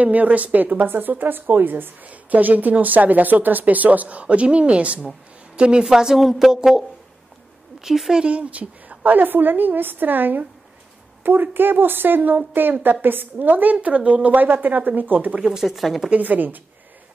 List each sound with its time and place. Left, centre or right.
0.0 s a woman's voice: right; by 8.2 s centre
8.2 s a woman's voice: right
15.4 s a woman's voice: centre
16.1 s a woman's voice: right